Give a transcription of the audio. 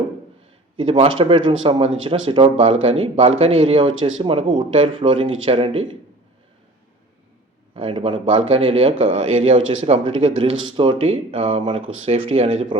ఇది master bedroom సంబంధించిన sit-out balcony. Balcony area వచ్చేసి మనకు wood tile flooring ఇచ్చారండి. అండ్ మనకు బాల్కనీ ఏరియా వచ్చేసి కంప్లీట్గా గ్రిల్స్ తోటి మనకు సేఫ్టీ అనేది.